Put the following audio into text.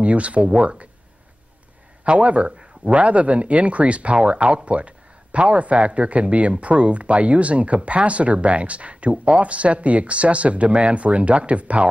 Useful work. However, rather than increase power output, power factor can be improved by using capacitor banks to offset the excessive demand for inductive power.